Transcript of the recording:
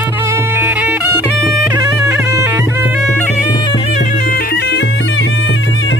(no speech)